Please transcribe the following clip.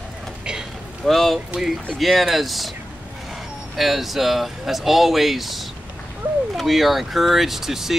Well, we again, as always, we are encouraged to see.